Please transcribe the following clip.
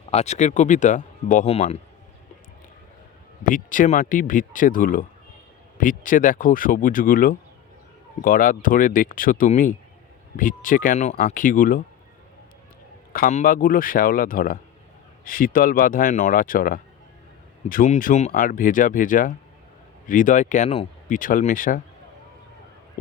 আজকের কবিতা বহমান। ভিজছে মাটি, ভিজছে ধুলো, ভিজছে দেখো সবুজগুলো, গরাদ ধরে দেখছো তুমি, ভিজছে কেন আঁখিগুলো? খাম্বাগুলো শ্যাওলা ধরা, শীতল বাধায় নড়াচড়া, ঝুমঝুম আর ভেজা ভেজা, হৃদয় কেন পিছল মেশা?